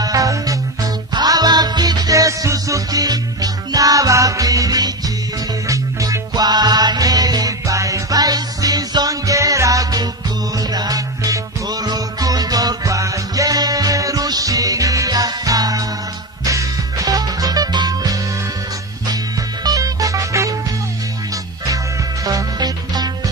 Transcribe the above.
Abafite Suzuki n'ababwira iki? Kwa heri, bye bye, sinzongera gukunda, urukundo rwanjye rushiriye aha.